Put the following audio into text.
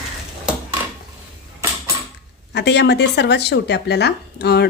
आता यामध्ये सर्वात शेवटी आपल्याला